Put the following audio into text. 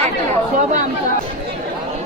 शोभा आमचा.